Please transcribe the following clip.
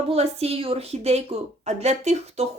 Була з цією орхідейкою. А для тих, хто